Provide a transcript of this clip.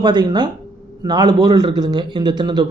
பார்த்தீங்கன்னா 4 போர்வெல் இருக்குதுங்க இந்த தென்னந்தோப்பு.